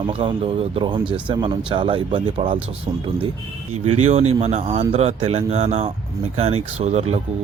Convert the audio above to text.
నమ్మకం ద్రోహం చేస్తే మనం చాలా ఇబ్బంది పడాల్సి వస్తుంటుంది. ఈ వీడియోని మన ఆంధ్ర తెలంగాణ మెకానిక్ సోదరులకు.